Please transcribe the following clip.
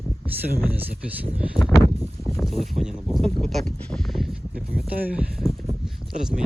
Все у мене записано в телефоні на буханку, так, не пам'ятаю. Зараз ми.